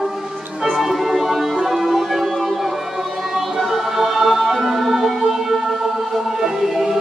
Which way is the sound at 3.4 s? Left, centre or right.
Centre.